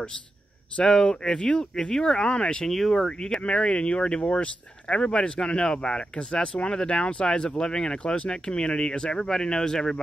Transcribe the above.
So if you are Amish and you get married and you are divorced, everybody's going to know about it, because that's one of the downsides of living in a close-knit community is everybody knows everybody.